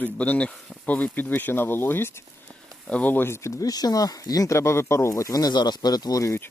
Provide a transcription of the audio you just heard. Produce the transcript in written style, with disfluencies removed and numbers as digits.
Бо до них підвищена вологість. Вологість підвищена, їм треба випаровувати. Вони зараз перетворюють.